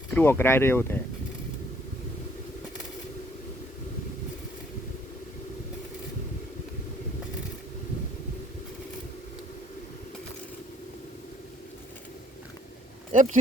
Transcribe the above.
กรวกได้เร็วแท้ FC.